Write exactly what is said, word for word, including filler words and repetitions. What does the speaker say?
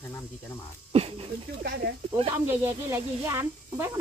Năm chỉ cho nó mệt. Ủa ông về về kia là gì với anh? Không biết.